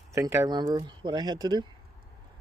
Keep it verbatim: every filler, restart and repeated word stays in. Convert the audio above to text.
Think I remember what I had to do.